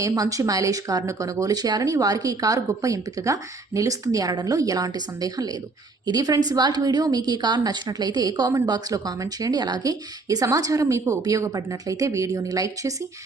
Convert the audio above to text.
మంచి మైలేజ్ కారును కొనుగోలు చేయాలని వారికి ఈ కారు గొప్ప ఎంపికగా నిలుస్తుంది అనడంలో ఎలాంటి సందేహం లేదు. ఇది ఫ్రెండ్స్ వాటి వీడియో. మీకు ఈ కారు నచ్చినట్లయితే కామెంట్ బాక్స్లో కామెంట్ చేయండి. అలాగే ఈ సమాచారం మీకు ఉపయోగపడినట్లయితే వీడియోని లైక్ చేసి